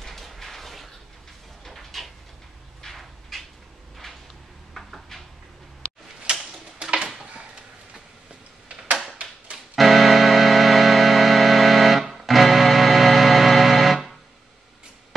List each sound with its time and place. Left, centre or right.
0.0 s a sound: centre
6.2 s tick-tock: centre
9.8 s music: centre